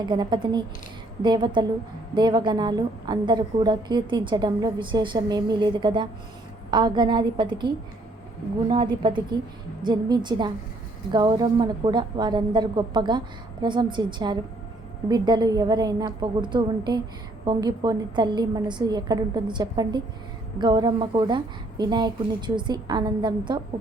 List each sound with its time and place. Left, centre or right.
0.0 s a woman's voice: centre
8.7 s a woman's voice: centre